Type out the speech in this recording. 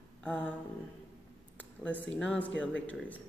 Let's see, non-scale victories.